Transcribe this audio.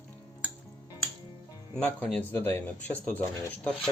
Na koniec dodajemy przestudzony już tortillas.